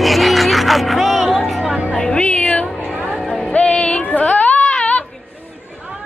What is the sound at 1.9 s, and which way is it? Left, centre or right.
Music, centre.